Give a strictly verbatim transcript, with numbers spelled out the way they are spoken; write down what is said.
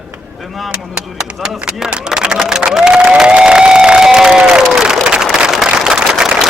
Динамо, не Зорі. Зараз є національна збірна.